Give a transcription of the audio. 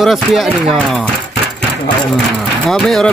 Orang sepiak ninga. Ami orang.